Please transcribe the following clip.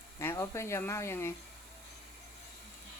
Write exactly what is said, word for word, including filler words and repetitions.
ไหน open your mouth ยังไง